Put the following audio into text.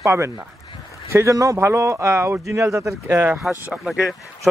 পাবেন না। সেই জন্য ভালো অরিজিনাল জাতের হাঁস আপনাকে।